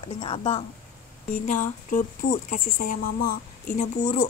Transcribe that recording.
Dengan abang. Ina rebut kasih sayang mama. Ina buruk.